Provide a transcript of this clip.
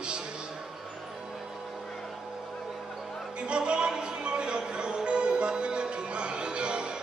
Ìwọ tọ́lọ́run fún lórí ọ̀fẹ́ o, bá gbélé tó máa rí jọ.